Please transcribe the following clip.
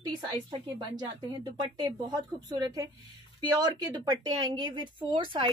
Size तक ये बन जाते हैं। दुपट्टे बहुत खूबसूरत हैं, प्योर के दुपट्टे आएंगे विद 4 साइड।